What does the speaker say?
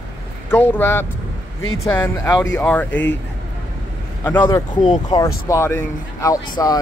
Gold wrapped V10 Audi R8. Another cool car spotting outside.